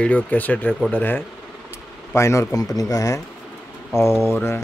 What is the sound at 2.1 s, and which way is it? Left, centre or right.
Speech, left.